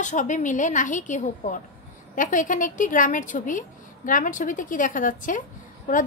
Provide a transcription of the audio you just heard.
সবে মিলে নাহি কেহ পর। দেখো এখানে একটি গ্রামের ছবি। গ্রামের ছবিতে কি দেখা যাচ্ছে? ওরা।